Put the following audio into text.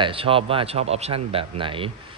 แต่ชอบว่าชอบออปชันแบบไหน